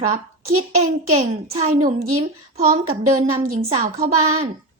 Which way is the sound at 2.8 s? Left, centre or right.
Right.